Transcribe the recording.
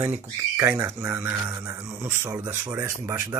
Que cai no solo das florestas, embaixo da